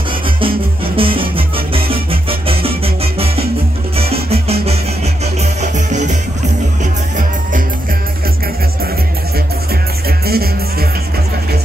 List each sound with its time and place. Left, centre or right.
0.4 s music: right
4.0 s music: right
10.0 s music: right